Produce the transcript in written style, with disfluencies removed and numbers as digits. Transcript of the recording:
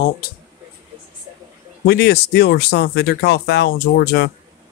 We need a steal or something. They're called foul in Georgia.